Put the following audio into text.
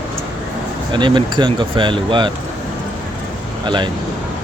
อันนี้มันเครื่องกาแฟหรือว่าอะไร